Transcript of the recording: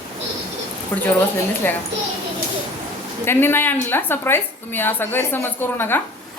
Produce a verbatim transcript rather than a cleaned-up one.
खुर्चीवर बसलेले दिसल्या का? त्यांनी नाही आणलेला सरप्राईज, तुम्ही असा गैरसमज करू नका.